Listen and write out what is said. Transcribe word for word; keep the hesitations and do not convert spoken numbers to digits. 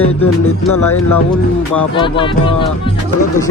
इथून इथनं लाईन लावून बाबा बाबा सगळं.